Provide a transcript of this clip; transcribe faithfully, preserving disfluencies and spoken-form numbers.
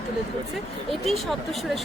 তুলে ধরছে। এটি শব্দসুরের।